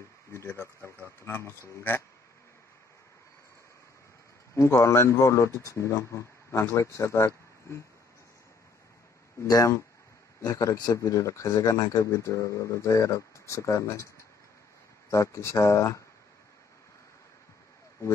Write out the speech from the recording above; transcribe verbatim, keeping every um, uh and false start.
Video rok kwtal kwtal tuna muchung hwnkhe. Wngkha online bo loti thwngwi tongkho ang khe kisa tak game ekore kisa video rok khaijak hwnkhe video rwjaya rok swkanai tak kisa.